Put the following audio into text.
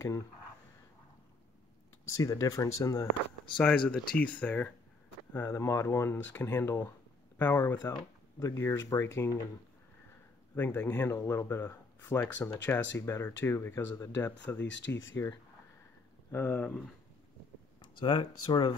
Can see the difference in the size of the teeth there. The Mod1s can handle power without the gears breaking, and I think they can handle a little bit of flex in the chassis better too because of the depth of these teeth here. So that sort of